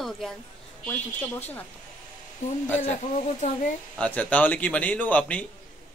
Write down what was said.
জ্ঞান ওখানে ফুচকা বসে না তো। মন দিয়ে লেখাপড়া করতে হবে। আচ্ছা, তাহলে কি মানে এলো আপনি?